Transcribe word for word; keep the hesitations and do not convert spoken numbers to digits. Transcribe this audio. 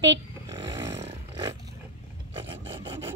Tít.